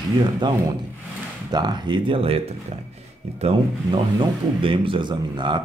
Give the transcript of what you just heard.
Da onde? Da rede elétrica. Então, nós não podemos examinar.